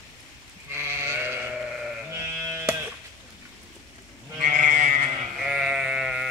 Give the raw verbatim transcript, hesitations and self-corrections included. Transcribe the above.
(no speech)